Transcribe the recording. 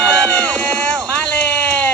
มาแล้ว มาแล้